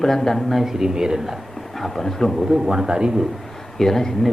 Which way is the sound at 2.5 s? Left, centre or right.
Centre.